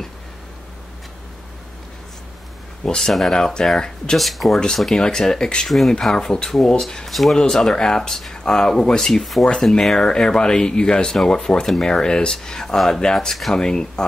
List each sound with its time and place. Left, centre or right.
3.0 s speech: centre
3.5 s speech: centre
4.2 s speech: centre
5.7 s speech: centre
5.9 s speech: centre
7.1 s speech: centre
7.3 s speech: centre
9.1 s speech: centre
9.9 s speech: centre
11.1 s speech: centre